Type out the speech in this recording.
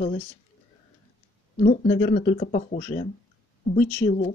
Ну, наверное, только похожие. Бычий лоб.